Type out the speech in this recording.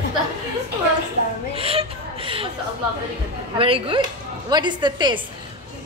ما شاء الله, very good. Very good. What is the taste?